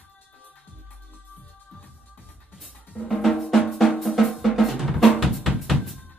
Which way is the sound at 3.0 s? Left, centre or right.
Centre.